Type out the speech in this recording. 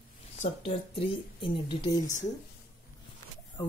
Chapter 3 in details.